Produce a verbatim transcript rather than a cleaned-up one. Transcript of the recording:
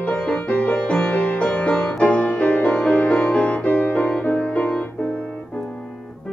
(no speech)